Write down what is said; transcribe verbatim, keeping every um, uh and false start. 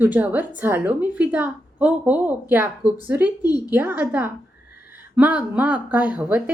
तुझ्यावर झालो मी फिदा. ओ हो, क्या खूबसूरती, क्या अदा. माग माग काय हवं ते.